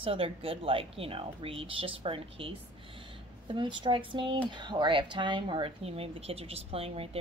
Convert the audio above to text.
So they're good, like, you know, reads just for in case the mood strikes me, or I have time, or, you know, maybe the kids are just playing right there.